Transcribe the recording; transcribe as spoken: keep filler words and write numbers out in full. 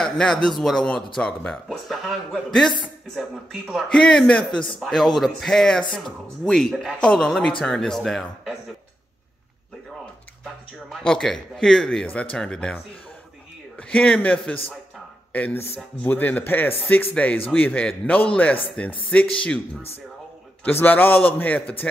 Now this is what I want to talk about. What's behind weathering This is that when people are here in Memphis over the past week. Hold on, let me turn this down. Later on, Doctor Jeremiah Okay, here it is. I turned it down. Here in Memphis, and within the past six days, we have had no less than six shootings. Just about all of them had fatalities.